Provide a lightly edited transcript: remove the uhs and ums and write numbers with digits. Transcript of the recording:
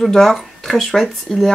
J'adore, très chouette, il est